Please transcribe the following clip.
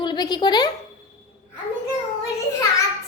তুলবে কি করে? আমি তো।